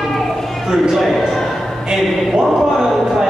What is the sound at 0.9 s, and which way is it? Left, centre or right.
Speech, centre.